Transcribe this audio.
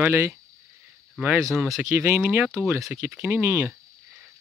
Olha aí. Mais uma. Essa aqui vem em miniatura. Essa aqui é pequenininha.